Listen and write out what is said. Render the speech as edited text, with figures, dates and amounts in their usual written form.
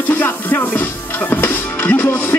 You got to tell me. You gon' see.